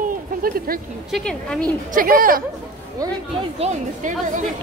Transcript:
Sounds like a turkey. Chicken. I mean, chicken. Where are you guys going? The stairs are over.